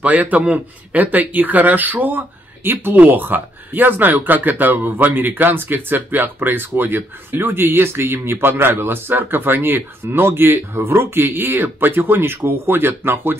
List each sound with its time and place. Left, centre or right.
0.0 s speech: right